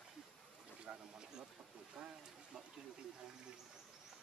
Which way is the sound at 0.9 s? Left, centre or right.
Right.